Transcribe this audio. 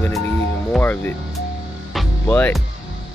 Gonna need even more of it. But